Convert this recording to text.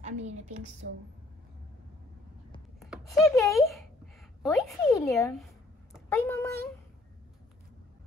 A menina pensou. Cheguei! Oi, filha! Oi, mamãe!